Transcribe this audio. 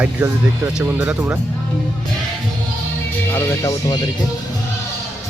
Light জ্বলছে দেখতে পাচ্ছ বন্ধুরা তোমরা। আরও দেখাবো তোমাদেরকে।